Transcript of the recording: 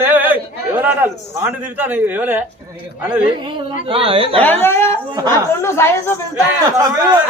ఎవరాడాలి వాడిని తిడతాను ఎవరే అనేది. అట్లున్న సైజు పిలుస్తాను.